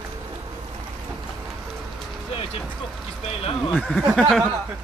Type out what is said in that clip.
Det er jo ikke fuck i speilet.